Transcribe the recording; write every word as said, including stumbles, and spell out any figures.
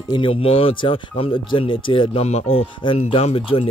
In your one town, I'm the it on my own, and I'm doing.